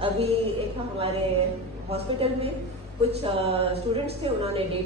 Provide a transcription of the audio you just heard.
अभी एक हमारे हॉस्पिटल में कुछ स्टूडेंट्स थे, उन्होंने।